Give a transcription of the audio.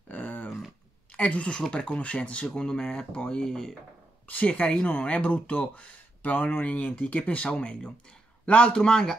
È giusto solo per conoscenza, secondo me. Poi sì, è carino, non è brutto, però non è niente di che, pensavo meglio. L'altro manga.